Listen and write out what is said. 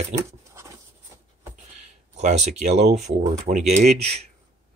Classic yellow for 20 gauge.